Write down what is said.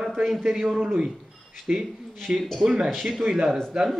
Arată interiorul lui, știi? Și culmea, și tu îi le arăți, dar nu.